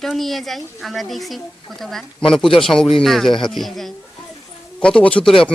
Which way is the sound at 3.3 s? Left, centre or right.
Left.